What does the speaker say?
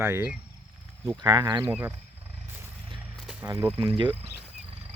ร่เอง ลูกค้าหายหมดครับ รถมันเยอะ